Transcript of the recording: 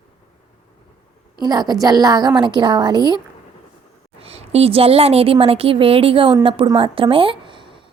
ఇలాగ జల్లాగా మనకి రావాలి. ఈ జల్ అనేది మనకి వేడిగా ఉన్నప్పుడు మాత్రమే.